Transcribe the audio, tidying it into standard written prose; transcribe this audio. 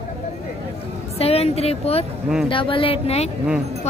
734 889.